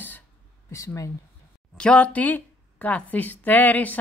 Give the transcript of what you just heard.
Πεισμένοι. Κι ότι καθυστέρησα.